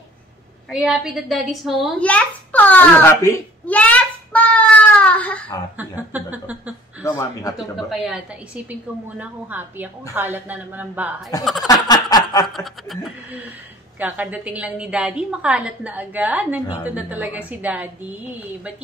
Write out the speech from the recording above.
Are you happy that Daddy's home? Yes po! Are you happy? Yes po! Happy, happy ba to? Ikaw, Mami, happy ka ba? Gutom ka Pa yata. Isipin ko muna kung happy ako. Kalat na naman ang bahay. Kakadating lang ni Daddy, makalat na agad. Nandito na talaga si Daddy. But